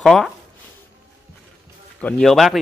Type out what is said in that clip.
Khó. Còn nhiều bác thì.